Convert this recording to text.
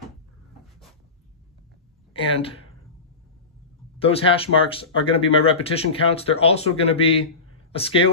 And those hash marks are going to be my repetition counts. They're also going to be a scalar.